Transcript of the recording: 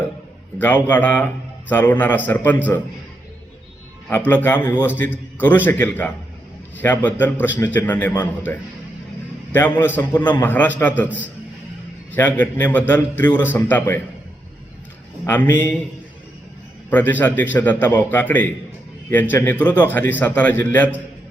गावगाडा चालवणारा सरपंच आपलं काम व्यवस्थित करू शकेल का, ह्याबद्दल प्रश्नचिन्ह निर्माण होत आहे. त्यामुळे संपूर्ण महाराष्ट्रातच ह्या घटनेबद्दल तीव्र संताप आहे. आम्ही प्रदेशाध्यक्ष दत्ताभाऊ काकडे यांच्या नेतृत्वाखाली सातारा जिल्ह्यात.